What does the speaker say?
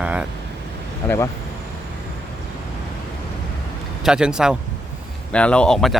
อะไรวะ ฉะเชิงเทรา นะเราออกมาจาก